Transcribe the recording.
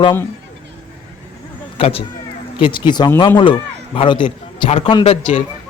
কাছে। কেচকি সঙ্গম হলো ভারতের ঝাড়খণ্ড রাজ্যের।